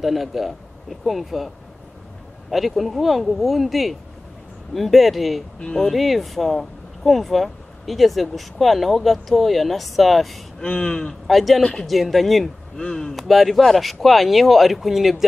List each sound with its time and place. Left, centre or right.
0.0 s speech: centre
2.5 s speech: centre
5.6 s speech: centre
5.9 s speech: centre
10.6 s speech: centre
11.2 s speech: centre
12.7 s speech: centre
13.1 s speech: centre